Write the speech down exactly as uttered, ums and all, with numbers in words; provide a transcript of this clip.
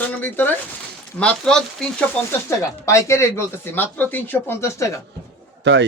ভিতরে মাত্র তিনশো পঞ্চাশ টাকা, পাইকারি রেট বলতেছি, মাত্র তিনশো পঞ্চাশ টাকা। তাই।